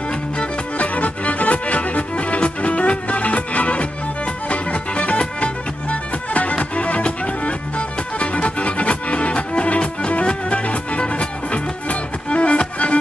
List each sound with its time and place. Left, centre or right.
0.4 s music: left
8.2 s music: left